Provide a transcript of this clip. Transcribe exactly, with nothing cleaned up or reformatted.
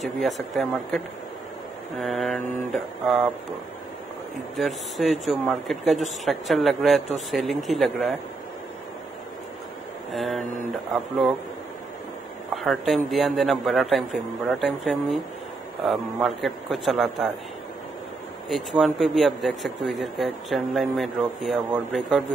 भी आ सकता है मार्केट। एंड आप इधर से जो मार्केट का जो स्ट्रक्चर लग रहा है तो सेलिंग ही लग रहा है। एंड आप लोग हर टाइम ध्यान देना बड़ा टाइम फ्रेम, बड़ा टाइम फ्रेम ही मार्केट को चलाता है। एच वन पे भी आप देख सकते हो इधर का एक ट्रेंड लाइन में ड्रॉ किया और ब्रेकआउट भी।